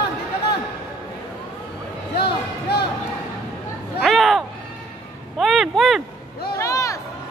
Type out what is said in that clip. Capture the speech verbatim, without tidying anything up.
Di kanan. Siap, siap. Ayo. Poin, poin. Terus.